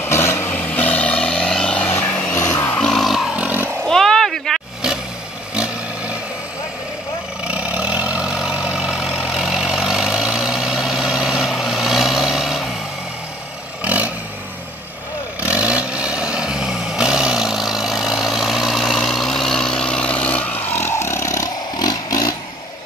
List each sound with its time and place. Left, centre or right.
0.1 s vehicle: left
0.5 s vehicle: left
1.9 s vehicle: left
2.5 s a sound: left
2.8 s music: centre
3.3 s vehicle: right
3.8 s a sound: centre
7.4 s vehicle: centre
13.8 s vehicle: centre
15.4 s vehicle: centre; by 20.7 s left
20.7 s vehicle: left
21.7 s vehicle: left